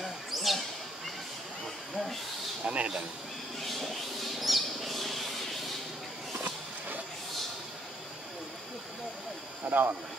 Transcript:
អានេះដឹង។ អត់ដល់។